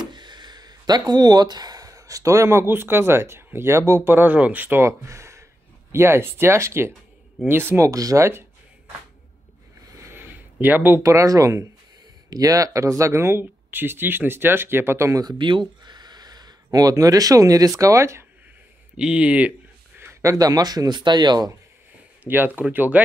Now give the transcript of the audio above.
Так вот, что я могу сказать. Я был поражен, что я стяжки не смог сжать. Я был поражен. Я разогнул частично стяжки, я потом их бил. Вот, но решил не рисковать. И когда машина стояла, я открутил гайки.